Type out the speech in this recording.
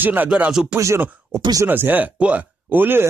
Na Jordan so push no, ɔpush no sɛ ɛ kɔ ole.